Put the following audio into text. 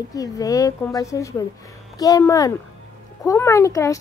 Tem que ver com bastante coisa. Porque, mano, com o Minecraft.